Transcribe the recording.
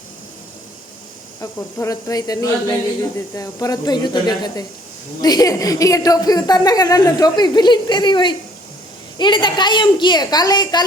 અકોર ભરતભાઈ તો નહીં લઈ લીધી તો ભરતભાઈ નું તો દેખાતે. એ ટોપી ઉતાર નાખે, નાના ટોપી ભીલીને પહેરી હોય. એને તો કાયમ કીએ કાલે કાલે.